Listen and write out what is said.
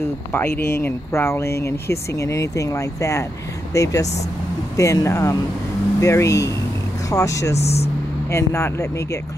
Biting and growling and hissing and anything like that. They've just been very cautious and not let me get